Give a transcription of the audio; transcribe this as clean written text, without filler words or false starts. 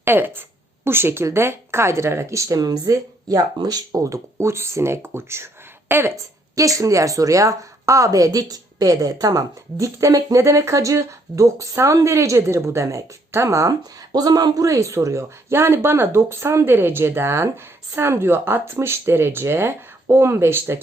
Evet. Bu şekilde kaydırarak işlemimizi yapmış olduk. Uç sinek uç. Evet. Geçtim diğer soruya. AB dik, BD tamam. Dik demek ne demek hacı? 90 derecedir bu demek. Tamam. O zaman burayı soruyor. Yani bana 90 dereceden sen diyor 60 derece 15 dakika.